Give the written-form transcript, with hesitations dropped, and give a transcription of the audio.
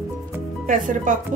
పెసరపప్పు.